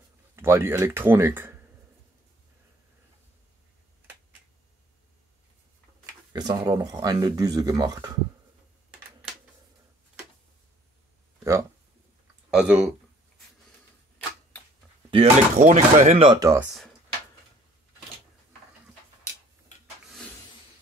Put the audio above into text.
Weil die Elektronik. Gestern hat er noch eine Düse gemacht. Ja, also die Elektronik verhindert das.